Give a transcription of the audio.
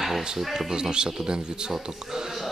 Голосує приблизно 61%.